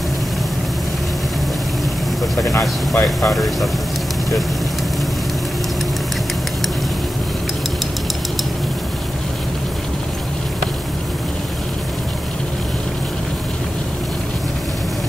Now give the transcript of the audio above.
Looks like a nice white powdery substance. It's good.